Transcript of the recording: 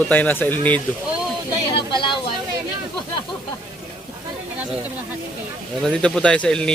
Tayo nasa El Nido. Oo, oh, dahil Palawan. Nandito po tayo sa El Nido.